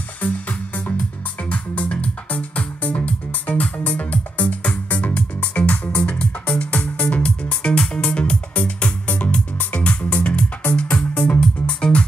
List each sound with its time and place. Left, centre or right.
0.2 s music: left
11.1 s music: left